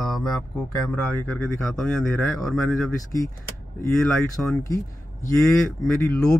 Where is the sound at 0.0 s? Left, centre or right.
Centre.